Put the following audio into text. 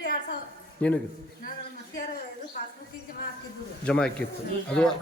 2000. ನಿನಗೆ? ಜಮಾ ಆಕಿತ್ತು ಅದು.